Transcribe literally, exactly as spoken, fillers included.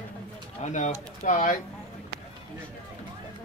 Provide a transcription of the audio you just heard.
I know. It's all right.